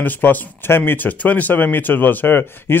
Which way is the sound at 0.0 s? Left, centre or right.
Left.